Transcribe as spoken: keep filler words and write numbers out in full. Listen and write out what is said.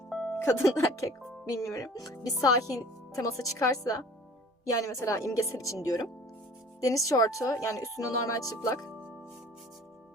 Kadın erkek bilmiyorum. Bir sahil teması çıkarsa, yani mesela imgesel için diyorum. Deniz şortu, yani üstüne normal çıplak.